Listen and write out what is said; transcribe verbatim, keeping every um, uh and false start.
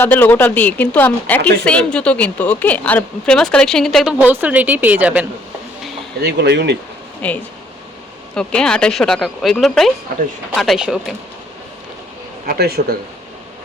তাদের লোগোটা দিয়ে কিন্তু আম- একই সেম জুতো কিন্তু, ওকে। আর ফেমাস কালেকশন কিন্তু একদম হোলসেল রেটেই পেয়ে যাবেন। এইগুলো ইউনিক। এই ওকে, আঠাইশশো টাকা। এগুলোর প্রাইস? আঠাইশশো। আঠাইশশো, ওকে। আঠাইশশো টাকা।